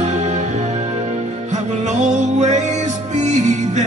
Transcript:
I will always be there.